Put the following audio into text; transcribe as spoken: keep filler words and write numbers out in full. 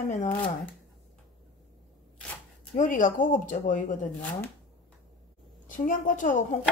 하면은 요리가 고급져 보이거든요. 청양고추하고 홍고추.